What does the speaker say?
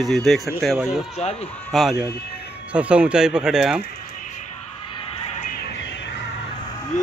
जी देख सकते हैं भाइयों। हाँ जी हाँ जी, सबसे ऊंचाई पर खड़े हैं हम।